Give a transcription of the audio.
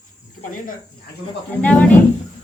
എനിക്ക് പണിയുണ്ട്. ഞാൻ ചുമ്മാ 10 എന്നാ പണി?